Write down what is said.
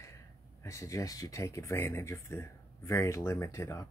I suggest you take advantage of the very limited opportunity.